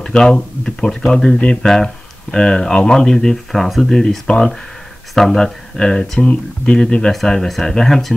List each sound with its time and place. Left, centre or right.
0.0 s speech: centre